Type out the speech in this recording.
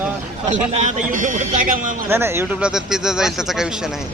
नाही नाही, यूट्यूबला तर ते जर जाईल, त्याचा काही विषय नाही.